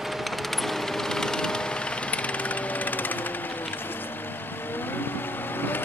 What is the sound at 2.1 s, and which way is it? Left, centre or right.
Jackhammer, left.